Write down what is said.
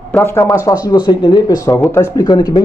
Para ficar mais fácil de você entender, pessoal, vou estar explicando aqui bem.